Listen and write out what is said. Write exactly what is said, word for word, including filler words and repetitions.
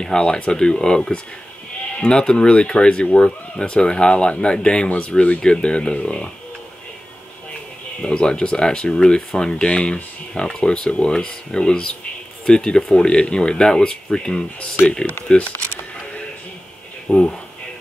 Highlights I do up, because nothing really crazy worth necessarily highlighting. That game was really good there though. Uh, that was like just actually really fun game. How close it was. It was fifty to forty-eight. Anyway, that was freaking sick, dude. This, ooh.